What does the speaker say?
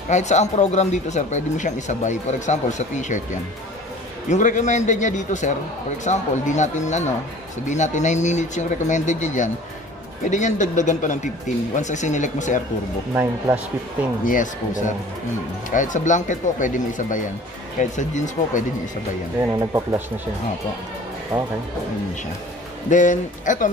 Kahit saang program dito, sir, pwede mo siyang isabay. For example, sa t-shirt yan. Yung recommended niya dito, sir, for example, di natin ano, sabihin natin 9 minutes yung recommended niya dyan, pwede niyan dagdagan pa ng 15 once na sinelect mo sa Air Turbo. 9 plus 15. Yes po, sir. Kahit sa blanket po, pwede mo isabay yan. Kahit sa jeans po, pwede niyo isabay yan. Ayan, oh, nagpa-plus na siya. Opo. Okay. Ayun siya. Then, eto.